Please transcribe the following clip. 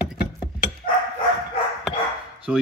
So